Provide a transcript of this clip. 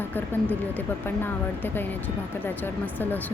भाकर पण दिली होती. पप्पांना आवडते कळण्याची भाकर, त्याच्यावर मस्त लसूण.